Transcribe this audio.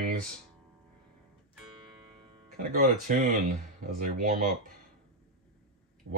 Kind of go out of tune as they warm up.